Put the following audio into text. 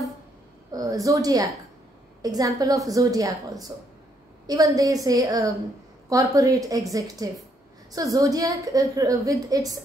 Zodiac, example of zodiac also. Even they say corporate executive. So zodiac with its